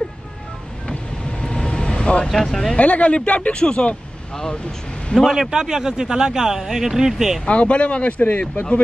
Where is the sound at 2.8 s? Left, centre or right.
Left.